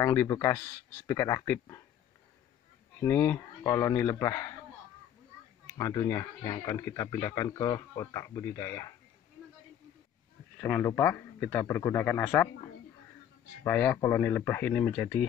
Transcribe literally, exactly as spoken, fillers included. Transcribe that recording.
Di bekas spiket aktif. Ini koloni lebah madunya yang akan kita pindahkan ke kotak budidaya. Jangan lupa kita pergunakan asap supaya koloni lebah ini menjadi